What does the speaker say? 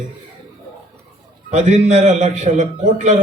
10.5 లక్షల కోట్ల.